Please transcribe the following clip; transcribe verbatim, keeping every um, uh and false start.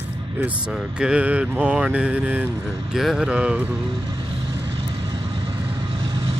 It's a good morning in the ghetto.